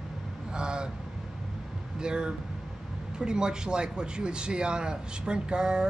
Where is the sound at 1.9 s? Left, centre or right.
Right.